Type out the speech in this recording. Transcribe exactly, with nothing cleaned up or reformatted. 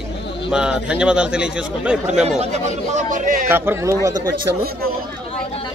మా ధన్యవాదాలు తెలియజేసుకుంటున్నాం. ఇప్పుడు మేము కాపర్ బ్లూమ్ వద్దకు వచ్చాము.